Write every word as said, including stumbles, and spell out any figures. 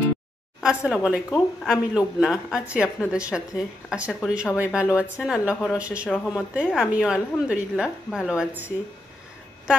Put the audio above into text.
আসসালামু আলাইকুম, আমি লুবনা আছি আপনাদের সাথে। আশা করি সবাই ভালো আছেন। আল্লাহর অশেষ রহমতে আমিও আলহামদুলিল্লাহ ভালো আছি। তা।